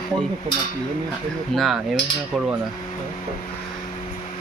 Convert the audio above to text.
করবে তো নাকি? MA করবো না।